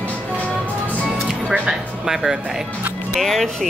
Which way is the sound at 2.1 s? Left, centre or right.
Centre.